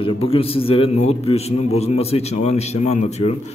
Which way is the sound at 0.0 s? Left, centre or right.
Left.